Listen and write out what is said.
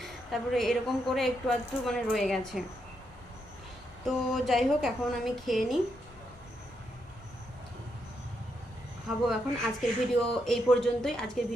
তারপরে এরকম করে একটু আধটু মানে রয়ে গেছে। তো যাই হোক, এখন আমি খেয়ে নিই, খাবো এখন। আজকের ভিডিও এই পর্যন্তই। আজকের।